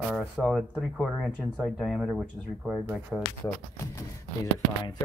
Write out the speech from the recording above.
Are a solid 3/4 inch inside diameter, which is required by code, so these are fine. So.